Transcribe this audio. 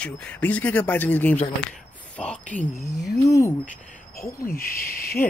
These gigabytes in these games are like fucking huge. Holy shit.